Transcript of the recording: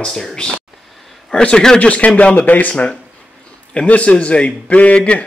Downstairs. All right, so here I just came down the basement, and this is a big